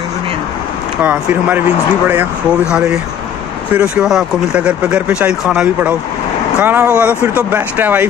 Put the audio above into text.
हाँ फिर हमारे विंग्स भी पड़े हैं, वो भी खा लेंगे। फिर उसके बाद आपको मिलता है घर पे। घर पे शायद खाना भी पड़ा हो, खाना होगा तो फिर तो बेस्ट है भाई।